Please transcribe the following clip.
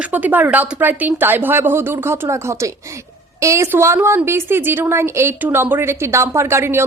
বৃহস্পতিবার রাত প্রায় 3টায় ভয়াবহ দুর্ঘটনা ঘটে। AS 11 BC 0982 নম্বরের একটি ডাম্পার গাড়ি।